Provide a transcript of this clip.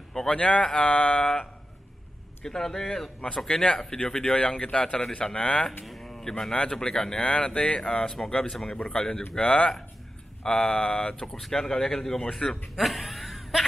Pokoknya kita nanti masukin ya video-video yang kita acara di sana. Gimana cuplikannya nanti, semoga bisa menghibur kalian juga. Cukup sekian kali ya, kita juga mau stream.